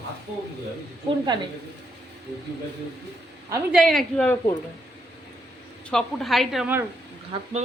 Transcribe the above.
কোনখানে আমি জানি না কিভাবে করবে। 6 ফুট হাইট আমার হাত।